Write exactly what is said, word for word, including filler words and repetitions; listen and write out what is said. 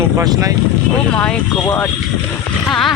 অভ্যাস নাই। ও মাই গড।